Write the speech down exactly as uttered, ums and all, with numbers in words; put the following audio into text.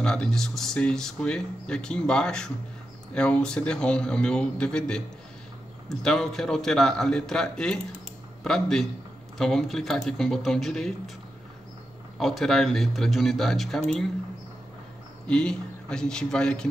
Em disco C e disco E, e aqui embaixo é o C D ROM, é o meu D V D. Então eu quero alterar a letra E para D. Então vamos clicar aqui com o botão direito, alterar letra de unidade caminho, e a gente vai aqui.